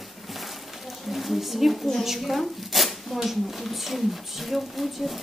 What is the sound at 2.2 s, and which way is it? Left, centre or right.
Speech, centre.